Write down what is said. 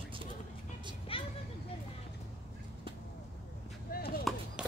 That was like a good rally.